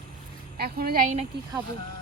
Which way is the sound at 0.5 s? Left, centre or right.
Right.